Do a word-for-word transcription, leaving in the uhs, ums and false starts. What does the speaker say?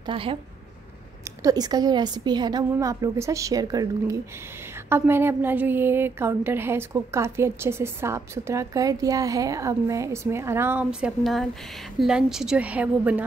है। तो इसका जो रेसिपी है ना वो मैं आप लोगों के साथ शेयर कर दूँगी। अब मैंने अपना जो ये काउंटर है इसको काफ़ी अच्छे से साफ़ सुथरा कर दिया है। अब मैं इसमें आराम से अपना लंच जो है वो बना।